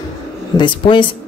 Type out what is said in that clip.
Después.